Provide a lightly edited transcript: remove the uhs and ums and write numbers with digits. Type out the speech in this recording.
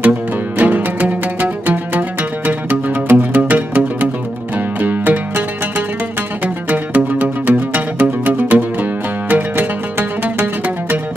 (no speech)